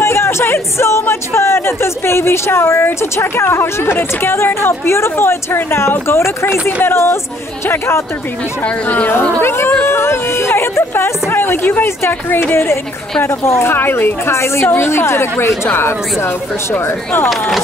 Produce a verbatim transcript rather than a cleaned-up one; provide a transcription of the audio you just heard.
My gosh, I had so much fun at this baby shower. To check out how she put it together and how beautiful it turned out, go to Crazy Middles, check out their baby shower video. Thank you for coming. I had the best time. Like, you guys decorated incredible. Kylie, Kylie really so fun. Did a great job, so for sure. Aww.